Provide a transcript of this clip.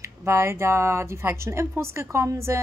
Weil da die falschen Infos gekommen sind.